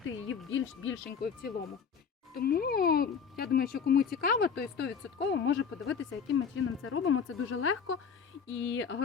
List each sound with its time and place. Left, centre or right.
0.3 s speech: left
1.2 s speech: left